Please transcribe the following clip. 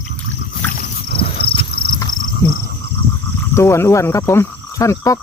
ตัวอ้วนๆครับผมช่อนป๊อก